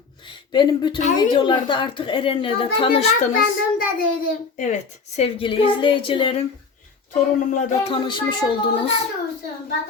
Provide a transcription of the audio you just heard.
Benim bütün videolarda artık Eren'le de tanıştınız. Ben de dedim. Evet sevgili izleyicilerim. Torunumla da tanışmış oldunuz. Dursun.